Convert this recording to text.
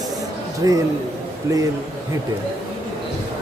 Train, plane, হেঁটে।